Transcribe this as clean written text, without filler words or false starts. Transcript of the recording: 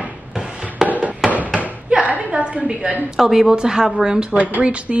Yeah, I think that's gonna be good. I'll be able to have room to like reach these.